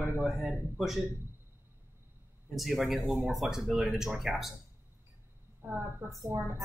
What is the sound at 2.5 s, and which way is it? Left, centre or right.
Speech, centre.